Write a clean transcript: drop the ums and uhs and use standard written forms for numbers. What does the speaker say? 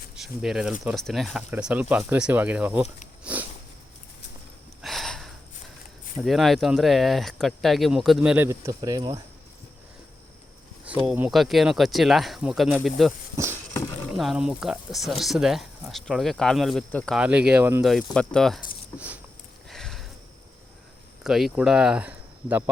ಬೇರೆದಲ್ಲಿ ತೋರಿಸ್ತೀನಿ. ಆ ಕಡೆ ಸ್ವಲ್ಪ ಅಗ್ರೆಸಿವ್ ಆಗಿದೆ ಅವು. ಅದೇನಾಯಿತು ಅಂದರೆ ಕಟ್ಟಾಗಿ ಮುಖದ ಮೇಲೆ ಬಿತ್ತು ಫ್ರೇಮು. ಸೊ ಮುಖಕ್ಕೇನು ಕಚ್ಚಿಲ್ಲ, ಮುಖದ ಮೇಲೆ ಬಿದ್ದು ನಾನು ಮುಖ ಸರ್ಸಿದೆ, ಅಷ್ಟರೊಳಗೆ ಕಾಲ ಮೇಲೆ ಬಿತ್ತು. ಕಾಲಿಗೆ ಒಂದು 20, ಕೈ ಕೂಡ ದಪ್ಪ.